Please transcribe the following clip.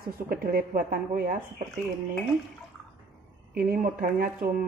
Susu kedelai buatanku ya, seperti ini. Ini modalnya cuma